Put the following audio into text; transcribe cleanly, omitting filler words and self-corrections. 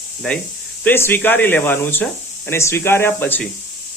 નહીં? તો એ સ્વીકારી લેવાનું છે અને સ્વીકાર્યા પછી.